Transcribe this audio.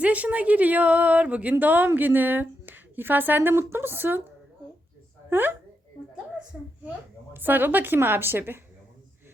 Yaşına giriyor. Bugün doğum günü. Hifa, sen de mutlu musun? Mutlu musun? Sarıl bakayım abişe bir.